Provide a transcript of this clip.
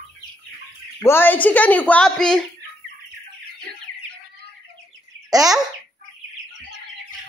Go Away Chicken iko wapi? Eh?